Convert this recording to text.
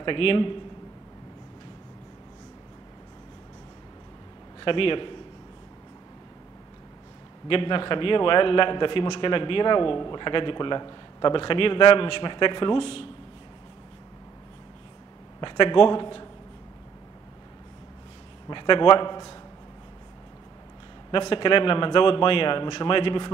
محتاجين خبير. جبنا الخبير وقال لا ده في مشكلة كبيرة والحاجات دي كلها. طب الخبير ده مش محتاج فلوس؟ محتاج جهد؟ محتاج وقت؟ نفس الكلام لما نزود مية، مش المية دي بفلوس.